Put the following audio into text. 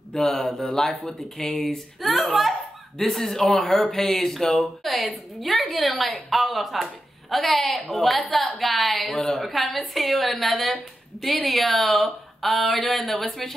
The life with the K's. This is on her page though. Anyways, you're getting like all off topic. Okay, no. What's up, guys? What up? We're coming to you with another video. We're doing the Whisper